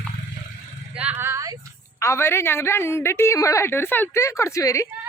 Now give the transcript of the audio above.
അവര് ഞങ്ങൾ രണ്ട് ടീമുകളായിട്ട് ഒരു സ്ഥലത്ത് കുറച്ച് പേര്.